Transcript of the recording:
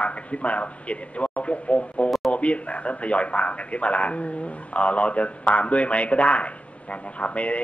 ามกันขึ้นมาเราสังเกตเห็นได้ว่าพวกโฮมโปรโรบินนะเริ่มทยอยตามกันขึ้นมาแล้ว เราจะตามด้วยไหมก็ได้นะครับไม่ได้